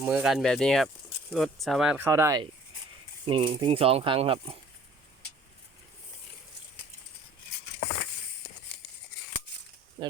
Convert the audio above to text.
มอกันแบบนี้ครับ รถสามารถเข้าได้1 ถึง 2 ครั้งครับ